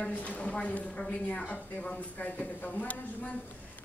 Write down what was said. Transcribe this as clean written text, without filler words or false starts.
Компанії з управління активами Sky Capital Management.